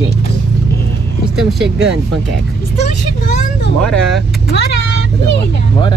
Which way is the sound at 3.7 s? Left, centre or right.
Centre.